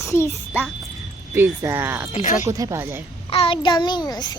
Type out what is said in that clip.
Pizza. Pizza. Pizza কোথায় পাওয়া যায়? ডমিনোসে।